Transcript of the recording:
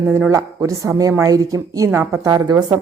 എന്നതിനുള്ള ഒരു സമയമായിരിക്കും ഈ 46 ദിവസം.